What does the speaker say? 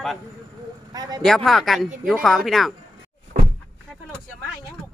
เดี๋ยวพ้อกันอยู่ของพี่น้อง ไข่พะโล้เสียมาอีหยังลูก